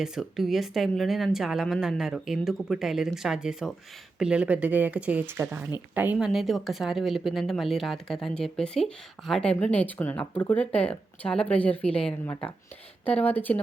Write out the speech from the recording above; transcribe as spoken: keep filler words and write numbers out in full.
Two years టైంలోనే నన్ను చాలామంది అన్నారు, ఎందుకు ఇప్పుడు టైలరింగ్ స్టార్ట్ చేసావు, పిల్లలు పెద్దగా అయ్యాక చేయొచ్చు కదా అని. టైం అనేది ఒక్కసారి వెళ్ళిపోయిందంటే మళ్ళీ రాదు కదా అని చెప్పేసి ఆ టైంలో నేర్చుకున్నాను. అప్పుడు కూడా చాలా ప్రెషర్ ఫీల్ అయ్యాను అనమాట. తర్వాత చిన్న.